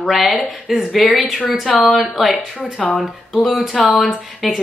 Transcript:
Red. This is very true tone, like true toned, blue tones, makes